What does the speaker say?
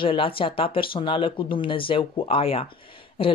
Relația ta personală cu Dumnezeu cu aia.